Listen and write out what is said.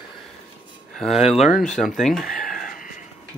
I learned something.